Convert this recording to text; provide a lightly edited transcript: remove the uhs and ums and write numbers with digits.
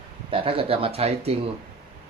แต่ถ้าเกิดจะมาใช้จริง